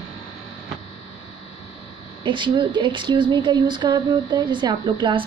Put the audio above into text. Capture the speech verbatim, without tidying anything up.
Excuse me का use कहाँ पे होता है? जैसे आप लोग क्लास।